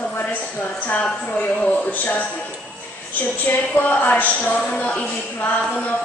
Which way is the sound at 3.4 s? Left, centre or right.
Left.